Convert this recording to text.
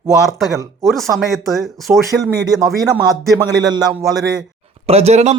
വാർത്തകൾ ഒരു സമയത്ത് സോഷ്യൽ മീഡിയ നവീന മാധ്യമങ്ങളിലെല്ലാം വളരെ പ്രചരണം.